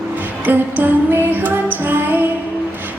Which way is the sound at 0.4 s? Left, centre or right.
Right.